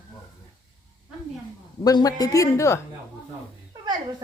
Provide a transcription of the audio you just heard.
มันแม่นบ่ เบิ่งปฏิทินด้วย แล้วผู้เศร้านี่ ไม่เป็น